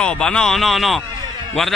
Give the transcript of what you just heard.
Roba, no, no, no. Guarda.